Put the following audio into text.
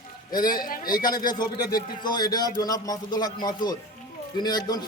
এইখানে যে ছবিটা দেখতেছ এটা জনাব মাসুদুল হক মাসুদ, তিনি একজন।